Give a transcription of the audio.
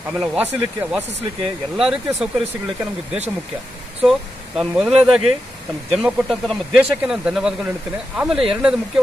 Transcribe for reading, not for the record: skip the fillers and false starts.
ಆಮೇಲೆ ವಾಸಿಸಲಿಕ್ಕೆ ಎಲ್ಲ ರೀತಿಯ ಸೌಕರ್ಯ ಸಿಗಲಿಕ್ಕೆ ನಮಗೆ ದೇಶ ಮುಖ್ಯ. ಸೊ ನಾನು ಮೊದಲನೇದಾಗಿ ನಮ್ಗೆ ಜನ್ಮ ಕೊಟ್ಟಂತ ನಮ್ಮ ದೇಶಕ್ಕೆ ನಾನು ಧನ್ಯವಾದಗಳು ಹೇಳ್ತೇನೆ. ಆಮೇಲೆ ಎರಡನೇದು ಮುಖ್ಯ.